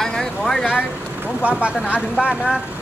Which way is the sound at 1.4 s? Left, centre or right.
Centre.